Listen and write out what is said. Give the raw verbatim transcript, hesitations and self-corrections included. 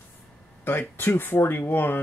Like two forty-one.